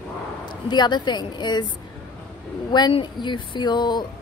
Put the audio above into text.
The other thing is, when you feel